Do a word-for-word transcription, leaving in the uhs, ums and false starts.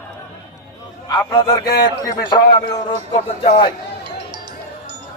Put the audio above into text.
আপনাদেরকে একটি বিষয় আমি অনুরোধ করতে চাই।